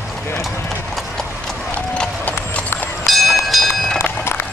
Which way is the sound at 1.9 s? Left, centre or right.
Left.